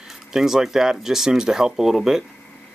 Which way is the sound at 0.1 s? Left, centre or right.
Centre.